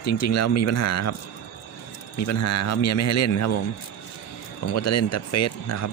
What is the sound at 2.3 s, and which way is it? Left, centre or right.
Speech, left.